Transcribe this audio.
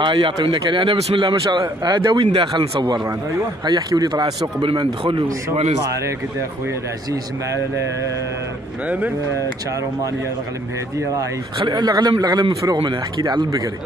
هيا يعطيونا كان أنا بسم الله ما شاء الله، هذا وين داخل نصور أنا. أيوه. هيا احكيوا لي طلع السوق قبل ما ندخل وأنا الله راقد أخويا العزيز مع من؟ تاع رومانيا الغلم هادي راهي. خلي الغلم مفروغ منها، احكي لي على البقري.